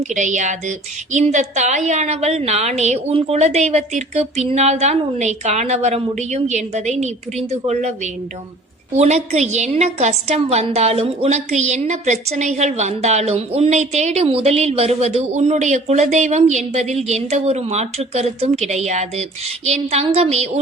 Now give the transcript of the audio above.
கிடையாது. இந்த தாயானவள் நானே உன் குலதெய்வத்திற்கு பின்னால் தான் உன்னை காண வர முடியும் என்பதை நீ புரிந்து கொள்ள வேண்டும். உனக்கு என்ன கஷ்டம் வந்தாலும், உனக்கு என்ன பிரச்சனைகள் வந்தாலும் உன்னை தேடி முதலில் வருவது உன்னுடைய குலதெய்வம் என்பதில் எந்த ஒரு மாற்று கருத்தும் கிடையாது. என் தங்கமே.